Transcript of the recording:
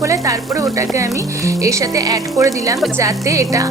হলে তারপরে ওটাকে আমি এর সাথে অ্যাড করে দিলাম, যাতে এটা